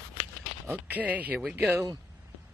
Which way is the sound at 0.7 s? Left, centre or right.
Right.